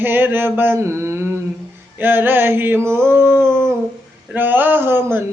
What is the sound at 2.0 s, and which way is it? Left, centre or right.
Mantra, right.